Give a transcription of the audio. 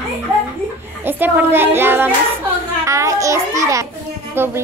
Esta parte la vamos a estirar.